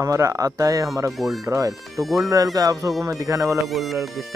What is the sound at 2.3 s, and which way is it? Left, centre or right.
Speech, right.